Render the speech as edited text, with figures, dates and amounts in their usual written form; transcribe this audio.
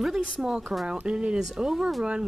Really small corral, and it is overrun.